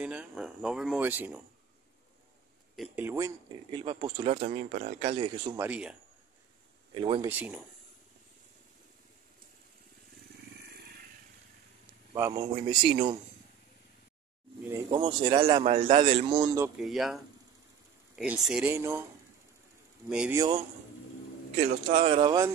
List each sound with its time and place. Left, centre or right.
0.0 s speech: centre
2.7 s speech: centre
5.7 s speech: centre
6.9 s speech: right
7.2 s speech: centre
12.1 s speech: centre
14.6 s speech: centre
16.6 s speech: centre
20.1 s speech: centre
20.3 s speech: centre
21.9 s speech: right